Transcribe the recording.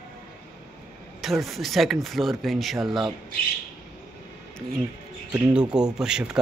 Third second floor पे इंशाल्लाह इन परिंदों को ऊपर शिफ्ट।